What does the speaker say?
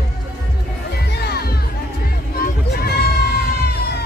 꽃처럼.